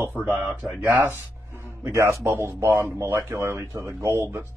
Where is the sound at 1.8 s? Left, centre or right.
Right.